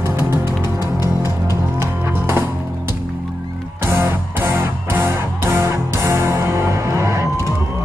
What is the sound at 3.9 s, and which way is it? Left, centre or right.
Music, right.